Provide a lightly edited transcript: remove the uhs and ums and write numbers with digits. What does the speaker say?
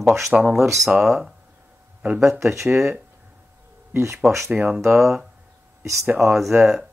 Başlanılırsa, əlbəttə ki, ilk başlayanda istiazə.